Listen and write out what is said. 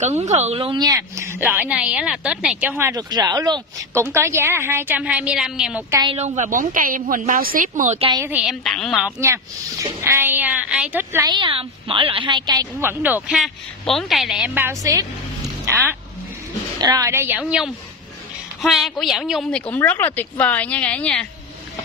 Cứng khừ luôn nha. Loại này là Tết này cho hoa rực rỡ luôn. Cũng có giá là 225.000 một cây luôn. Và 4 cây em Huỳnh bao ship, 10 cây thì em tặng một nha. Ai thích lấy mỗi loại 2 cây cũng vẫn được ha. 4 cây là em bao ship. Đó. Rồi đây giảo nhung. Hoa của giảo nhung thì cũng rất là tuyệt vời nha cả nhà.